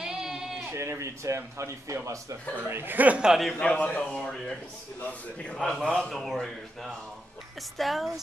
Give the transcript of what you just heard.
You should interview Tim. How do you feel about Steph Curry? How do you feel about the Warriors? He loves it. I love the Warriors now. Estelle.